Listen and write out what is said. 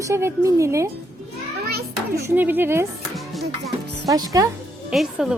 Evet, minili. Ama istemiyorum. Düşünebiliriz. Bu da güzelmiş. Başka? Elsalı.